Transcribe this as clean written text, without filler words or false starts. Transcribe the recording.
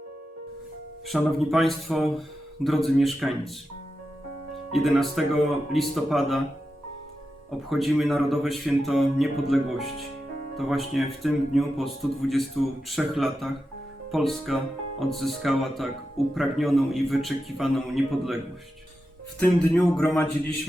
Szanowni Państwo, drodzy mieszkańcy, 11 listopada obchodzimy Narodowe Święto Niepodległości. To właśnie w tym dniu, po 123 latach, Polska odzyskała tak upragnioną i wyczekiwaną niepodległość. W tym dniu gromadziliśmy